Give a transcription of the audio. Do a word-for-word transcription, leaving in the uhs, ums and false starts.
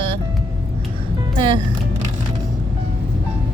เออ